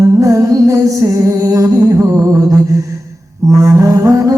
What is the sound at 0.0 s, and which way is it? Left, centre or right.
Music, right.